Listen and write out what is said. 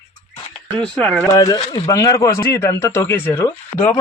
చూస్తున్నారు కదా, బంగారు కోసం ఇదంతా తోకేశారు. దోప.